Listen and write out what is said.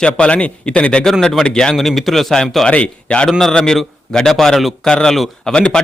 చెప్పాలని ఇతని దగ్గర ఉన్నటువంటి గ్యాంగ్ని మిత్రుల సాయంతో, అరే యాడున్నారా మీరు, గడ్డపారలు కర్రలు అవన్నీ.